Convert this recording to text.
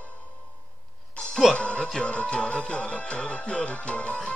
Tiara, tiara, tiara, tiara, tiara, tiara, tiara.